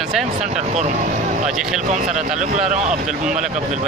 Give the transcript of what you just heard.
سیم سنټر فورم حاجي خیل قوم سره تعلق لرم، عبدالملک.